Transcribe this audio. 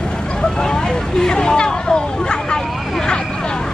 โอ้โหถ่ายใครถ่ายพี่แก